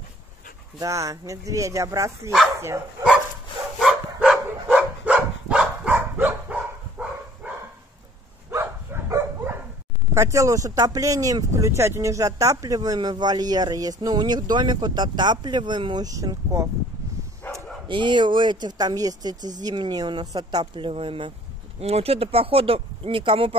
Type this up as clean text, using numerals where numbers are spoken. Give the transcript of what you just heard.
Да, медведи обросли все. Хотела уж отоплением включать, у них же отапливаемые вольеры есть. Ну, у них домик вот отапливаемый у щенков. И у этих там есть эти зимние у нас отапливаемые. Но что-то, походу, никому.